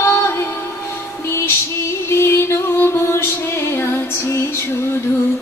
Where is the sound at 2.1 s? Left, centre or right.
Left.